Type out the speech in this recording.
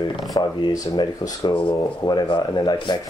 5 years of medical school or whatever, and then they can